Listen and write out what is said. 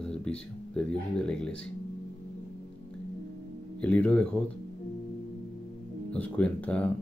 Servicio de Dios y de la Iglesia. El libro de Job nos cuenta